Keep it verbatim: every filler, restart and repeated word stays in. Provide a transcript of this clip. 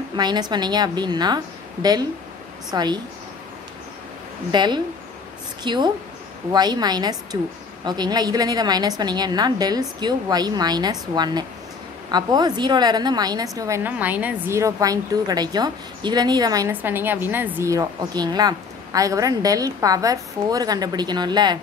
Minus பண்ணீங்க அப்படின்னா del sorry del cube y minus two ஓகேங்களா இதுலேருந்து இதை மைனஸ் பண்ணீங்கன்னா del cube Y minus ஒன்று அப்போது ஜீரோலேருந்து மைனஸ் டூ வேணும்னா minus zero point two கிடைக்கும் இதுலேருந்து இதை மைனஸ் பண்ணீங்க அப்படின்னா ஜீரோ ஓகேங்களா அதுக்கப்புறம் del power four கண்டுபிடிக்கணும்ல.